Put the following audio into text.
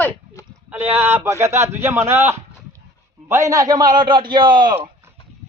અલે આ ભગત, આ તુજે મને ભાઈ નાખે મારો ટોટિયો.